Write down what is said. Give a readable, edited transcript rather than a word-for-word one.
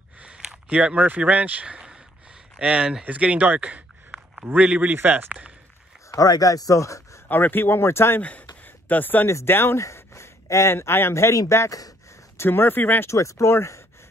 Here at Murphy Ranch, and it's getting dark really, really fast. All right, guys, so I'll repeat one more time. The sun is down and I am heading back to Murphy Ranch to explore.